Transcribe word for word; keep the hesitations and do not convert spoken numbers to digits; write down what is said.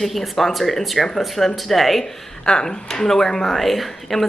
Taking a sponsored Instagram post for them today. Um, I'm gonna wear my Amazon